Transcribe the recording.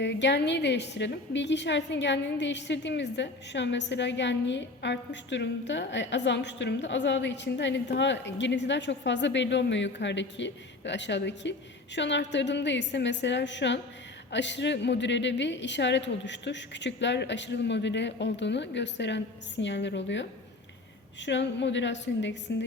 Genliği değiştirelim. Bilgi işaretinin genliğini değiştirdiğimizde şu an mesela genliği artmış durumda, azalmış durumda. Azaldığı için de hani daha girintiler çok fazla belli olmuyor yukarıdaki ve aşağıdaki. Şu an arttırdığımda ise mesela şu an aşırı modüleli bir işaret oluştu. Şu küçükler aşırı modüle olduğunu gösteren sinyaller oluyor. Şu an modülasyon indeksinde.